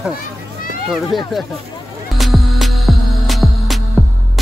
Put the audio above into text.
थोड़ी देर।